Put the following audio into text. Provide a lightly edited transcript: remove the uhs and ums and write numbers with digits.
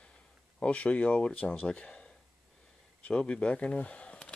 I'll show you all what it sounds like. So I'll be back in a